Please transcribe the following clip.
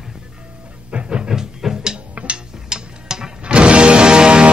(no speech)